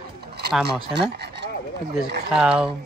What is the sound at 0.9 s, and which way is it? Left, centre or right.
Speech, right.